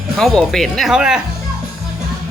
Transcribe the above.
เฮาบ่เป๋นนะเฮานะ